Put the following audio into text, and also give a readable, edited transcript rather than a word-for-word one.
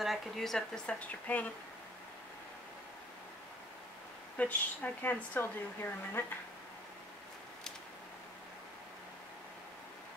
That I could use up this extra paint, which I can still do here in a minute.